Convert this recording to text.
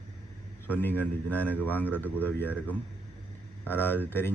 சொன்னீங்கன்னுச்சுன்னா எனக்கு வாங்குறதுக்கு உதவியாக இருக்கும். யாராவது தெரிஞ்ச.